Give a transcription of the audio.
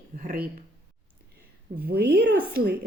гриб. Виросли.